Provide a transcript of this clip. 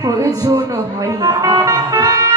প্রয়োজন হয় না।